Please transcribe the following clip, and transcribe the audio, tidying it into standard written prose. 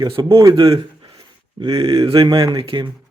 Особові займенники.